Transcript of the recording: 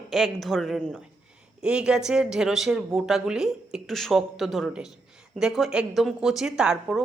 এক ধরনের নয়। এই গাছের ঢেঁড়সের বোটাগুলি একটু শক্ত ধরনের। দেখো একদম কচি, তারপরও।